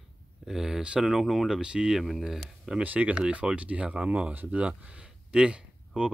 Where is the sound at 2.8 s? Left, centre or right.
Right.